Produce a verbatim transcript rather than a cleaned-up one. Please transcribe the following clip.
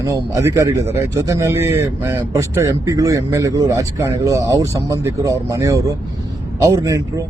ಏನೋ ಅಧಿಕಾರಿಗಳಿದ್ದಾರೆ. ಜೊತೆನಲ್ಲಿ ಆ, ಭ್ರಷ್ಟ ಎಂ ಪಿಗಳು, ಎಂ ಎಲ್ ಎಗಳು, ರಾಜಕಾರಣಿಗಳು, ಅವ್ರ ಸಂಬಂಧಿಕರು, ಅವ್ರ ಮನೆಯವರು, ಅವ್ರ ನೆಂಟರು.